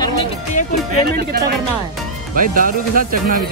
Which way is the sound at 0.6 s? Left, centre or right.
Left.